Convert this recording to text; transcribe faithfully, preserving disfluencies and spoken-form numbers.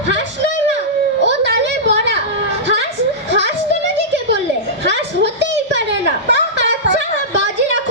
হাঁস নয় মা, ও তালের বড়া। হাঁস হাঁস তোমাকে কে বললে? হাঁস হতেই পারে না। আচ্ছা, বাজি রাখো।